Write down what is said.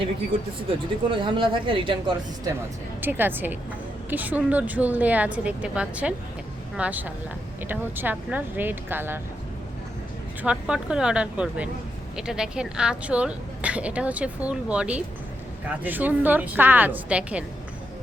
বিক্রি করতেছি তো, যদি কোনো ঝামেলা থাকে রিটার্ন করার সিস্টেম আছে। ঠিক আছে, কি সুন্দর ঝুল দেয়া আছে দেখতে পাচ্ছেন, মাশাআল্লাহ। এটা হচ্ছে আপনার রেড কালার, ঝটপট করে অর্ডার করবেন। এটা দেখেন আঁচল, এটা হচ্ছে ফুল বডি, সুন্দর কাজ দেখেন।